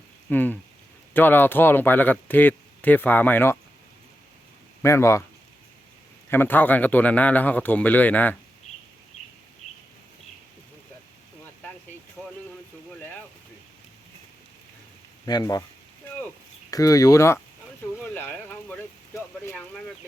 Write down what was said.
เจาะแล้วเอาท่อลงไปแล้วก็เทฝาใหม่เนาะ แม่นบ่ ให้มันเท่ากันกับตัวนั้นนะ แล้วเฮาก็ถมไปเรื่อยนะ มันก็มาตั้งใส่อีกท่อนึงให้มันสูงหมดแล้ว แม่นบ่ โอ้ คืออยู่เนาะ มันสูงหมดแล้ว แล้วเขาบ่ได้เจาะบ่ได้หยัง มันเป